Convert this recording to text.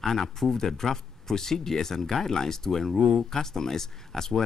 and approved the draft procedures and guidelines to enroll customers as well.